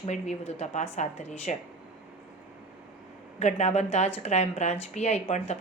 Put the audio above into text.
મેળવી વધુ તપાસ હાથ ધરી છે. ઘટના બનતા જ crime branch PI પણ.